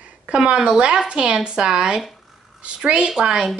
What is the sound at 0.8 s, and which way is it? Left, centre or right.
A woman's voice, centre.